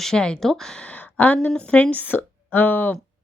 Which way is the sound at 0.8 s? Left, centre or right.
Left.